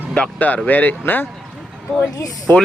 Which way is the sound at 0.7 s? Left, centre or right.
Left.